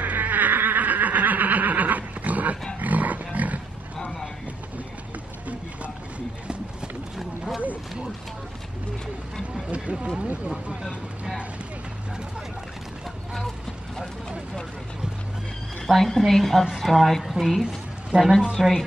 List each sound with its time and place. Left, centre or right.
0.0 s a sound: right
7.2 s wild animals: centre
9.9 s a sound: right
10.2 s vehicle: right
16.0 s a woman's voice: centre
18.1 s speech: right
18.6 s speech: centre